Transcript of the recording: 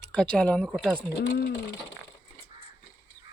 కచ్చాల ఉంది, కొట్టేస్తుంది.